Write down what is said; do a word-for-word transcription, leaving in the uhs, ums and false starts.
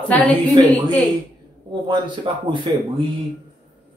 Sa rele imilite. Ou konprann, se pa kouri fè bri.